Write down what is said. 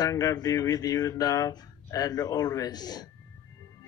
Sangha be with you now and always.